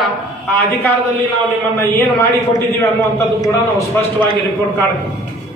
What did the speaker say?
ಆ ಅಧಿಕಾರದಲ್ಲಿ ನಾವು ನಿಮ್ಮನ್ನ ಏನು ಮಾಡಿ ಕೊಟ್ಟಿದ್ದೀವಿ ಅನ್ನುವಂಥದ್ದು ಕೂಡ ನಾವು ಸ್ಪಷ್ಟವಾಗಿ ರಿಪೋರ್ಟ್ ಕಾರ್ಡ್.